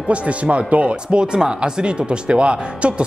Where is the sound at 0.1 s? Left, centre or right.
Right.